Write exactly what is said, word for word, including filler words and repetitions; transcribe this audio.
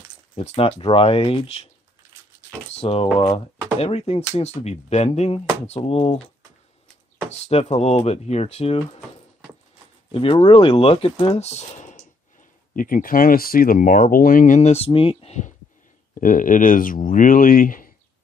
It's not dry aged. So uh, everything seems to be bending. It's a little stiff a little bit here too. If you really look at this, you can kind of see the marbling in this meat. It, it is really